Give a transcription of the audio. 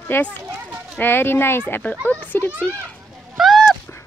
This very nice apple. Oopsie doopsie. Oop.